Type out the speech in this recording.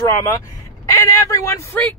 Drama, and everyone freaked.